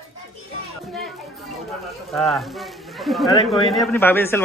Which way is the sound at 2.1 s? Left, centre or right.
Centre.